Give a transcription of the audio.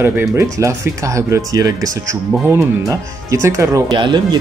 አረብ ኤምሬት ለአፍሪካ ህብረት የለገሰችው መሆኑንና የተቀረው የዓለም።